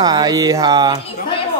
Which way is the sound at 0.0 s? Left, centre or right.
Centre.